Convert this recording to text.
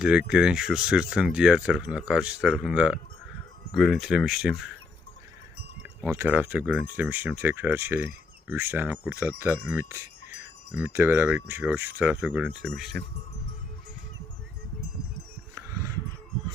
Direklerin şu sırtın diğer tarafında, karşı tarafında görüntülemiştim. O tarafta görüntülemiştim tekrar 3 tane kurt, hatta Ümit'le beraber gitmiştik. O şu tarafta görüntülemiştim.